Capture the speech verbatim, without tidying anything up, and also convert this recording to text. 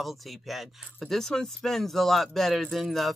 Novelty pen. But this one spins a lot better than the